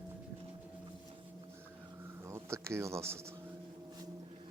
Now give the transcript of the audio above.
От такий у нас тут.